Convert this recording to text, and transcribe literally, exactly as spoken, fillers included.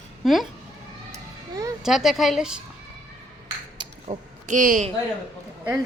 હમ જાતે ખાઈ લઈશ. ઓકે.